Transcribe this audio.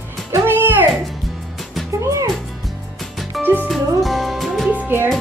Come here! Come here! Just look. Don't be scared.